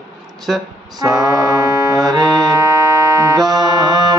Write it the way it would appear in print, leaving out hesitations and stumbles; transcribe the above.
सा रे गा।